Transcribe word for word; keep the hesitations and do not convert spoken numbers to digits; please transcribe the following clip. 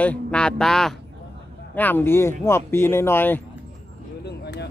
หน้าตา งามดีหัวปีหน่อยๆ